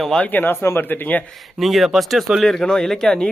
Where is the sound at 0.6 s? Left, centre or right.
Left.